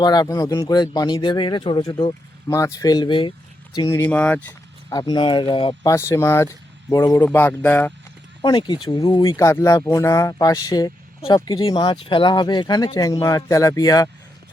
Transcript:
আবার আপনার নতুন করে বানিয়ে দেবে। এটা ছোটো ছোটো মাছ ফেলবে, চিংড়ি মাছ, আপনার পার্শে মাছ, বড় বড় বাগদা, অনেক কিছু, রুই, কাতলা, পোনা, পার্শে, সব কিছুই মাছ ফেলা হবে এখানে, চ্যাং মাছ, তেলাপিয়া।